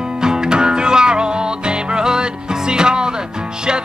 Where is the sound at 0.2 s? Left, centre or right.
Right.